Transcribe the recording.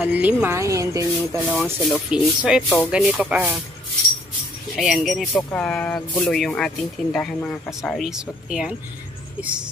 Lima, and then yung dalawang cellophane. So, ito, ganito ka gulo yung ating tindahan, mga kasari. So, ayan. Is